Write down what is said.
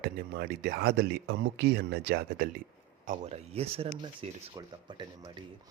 ಪಠನೆ ಮಾಡಿದ್ದೆ ಆದಲ್ಲಿ ಅಮುಖಿ ಅನ್ನೋ ಜಾಗದಲ್ಲಿ ಅವರ ಹೆಸರನ್ನು ಸೇರಿಸ್ಕೊಳ್ತಾ ಪಠನೆ ಮಾಡಿ.